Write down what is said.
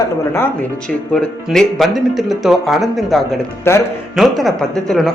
వలన మేలు చేకూరుతుంది. బంధుమిత్రులతో ఆనందంగా గడుపుతారు. నూతన పద్ధతులను